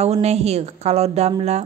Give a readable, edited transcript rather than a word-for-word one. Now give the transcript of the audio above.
Nehir kalau Damla.